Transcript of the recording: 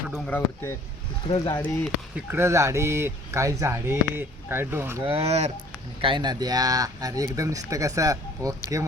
डोंगरावरती आहे. इकडं झाडी, इकडं झाडी, काय झाडे, काय डोंगर आणि काय नद्या. अरे एकदम नुसतं कसं ओके.